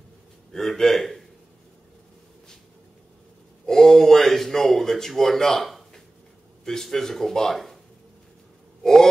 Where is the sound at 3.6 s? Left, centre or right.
Centre.